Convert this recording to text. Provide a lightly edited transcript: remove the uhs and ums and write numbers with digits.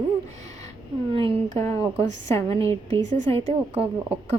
ఇంకా ఒక 7-8 పీసెస్ అయితే ఒక.